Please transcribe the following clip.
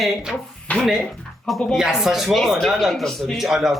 Bu ne? Hababam Ya saçmalama, ne Eski film alakası var? Hiç alakası.